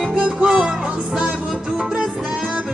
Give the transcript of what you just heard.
Kako zdaj bo tu brez tebe.